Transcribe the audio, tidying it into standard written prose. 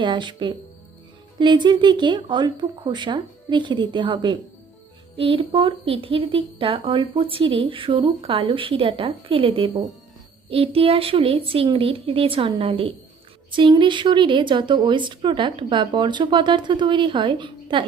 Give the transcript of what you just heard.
আসবে। লেজের দিকে অল্প খোসা রেখে দিতে হবে। এরপর পিঠের দিকটা অল্প চিড়ে সরু কালো শিরাটা ফেলে দেব। এটি আসলে চিংড়ির রেচননালী। চিংড়ির শরীরে যত ওয়েস্ট প্রোডাক্ট বা বর্জ্য পদার্থ তৈরি হয় তা